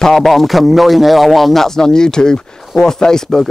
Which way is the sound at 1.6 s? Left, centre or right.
Centre.